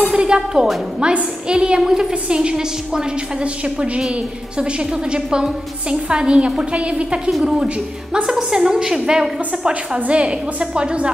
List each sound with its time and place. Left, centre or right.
0.1 s a woman's voice: centre
9.9 s a woman's voice: right